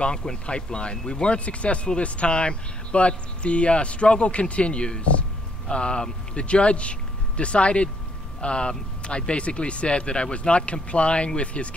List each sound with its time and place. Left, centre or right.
0.0 s speech: left
1.4 s speech: left